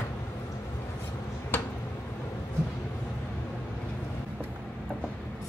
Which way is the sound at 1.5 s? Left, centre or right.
Left.